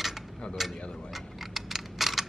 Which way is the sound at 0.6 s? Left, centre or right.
Centre.